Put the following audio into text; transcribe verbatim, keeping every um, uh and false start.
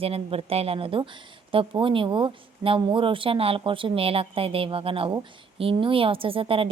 Design ಬರ್ತಾಯಿಲ್ಲ ಅನ್ನೋದು ತಪ್ಪು. ನೀವು ನಾವು ಮೂರು ವರ್ಷ ನಾಲ್ಕು ವರ್ಷದ ಮೇಲಾಗ್ತಾಯಿದೆ ಇವಾಗ ನಾವು ಇನ್ನೂ ಹೊಸ ಹೊಸ ಥರ.